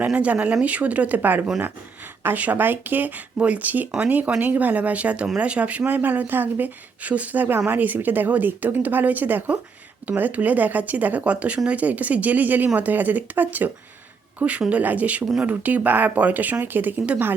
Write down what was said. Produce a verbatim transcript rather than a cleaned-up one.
না জানালে আমি শুধরোতে পারবো না। আর সবাইকে বলছি অনেক অনেক ভালোবাসা, তোমরা সবসময় ভালো থাকবে, সুস্থ থাকবে। আমার রেসিপিটা দেখো, দেখতেও কিন্তু ভালো হয়েছে। দেখো তোমাদের তুলে দেখাচ্ছি, দেখো কত সুন্দর হয়েছে। এটা সেই জেলি জেলি মতো হয়ে গেছে, দেখতে পাচ্ছ? খুব সুন্দর লাগছে। শুকনো রুটি বা পরোটার সঙ্গে খেতে কিন্তু ভালো।